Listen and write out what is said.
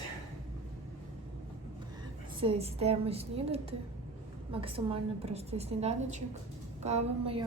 Все, сідаємо снідати. Максимально простий сніданочок. Кава моя.